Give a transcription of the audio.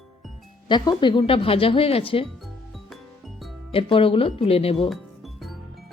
দেখো বেগুনটা ভাজা হয়ে গেছে, এরপর ওগুলো তুলে নেব।